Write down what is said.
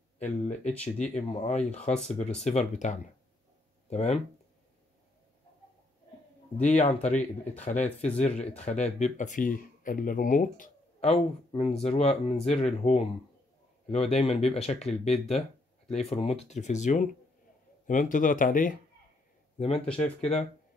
ال HDMI الخاص بالريسيفر بتاعنا. تمام. دي عن طريق الادخالات، في زر ادخالات بيبقى فيه الريموت، أو من زر ال home اللي هو دايما بيبقى شكل البيت ده، هتلاقيه في ريموت التلفزيون. تمام. تضغط عليه زي ما انت شايف كده.